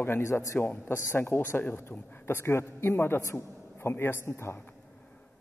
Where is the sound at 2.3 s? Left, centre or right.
Left.